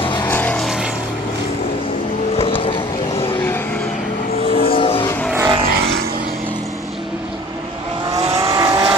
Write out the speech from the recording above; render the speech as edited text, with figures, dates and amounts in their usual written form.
(no speech)